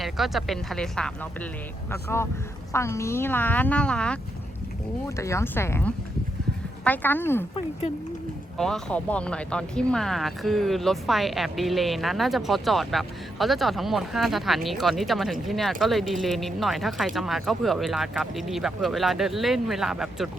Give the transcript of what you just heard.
ก็จะเป็นทะเลสาบเนาะเป็น lake แล้วก็ฝั่งนี้ร้านน่ารัก อู้แต่ย้อนแสง ไปกัน ไปกัน แต่ว่าขอบอกหน่อยตอนที่มาคือรถไฟแอบ delay นะ น่าจะพอจอดแบบเขาจะจอดทั้งหมด 5 สถานีก่อนที่จะมาถึงที่เนี่ย ก็เลย delay นิดหน่อย ถ้าใครจะมาก็เผื่อเวลากลับดีๆ แบบเผื่อเวลาเดินเล่นเวลาแบบจุด